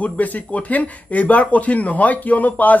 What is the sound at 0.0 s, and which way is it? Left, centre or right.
Speech, left.